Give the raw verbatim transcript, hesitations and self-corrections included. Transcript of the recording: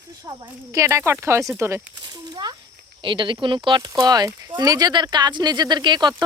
সবাই। কেডা কট খাওয়াইছে তোরে? তোমরা। এইটারে কোনো কট কয়? নিজেদের কাজ নিজেদেরকে করতে।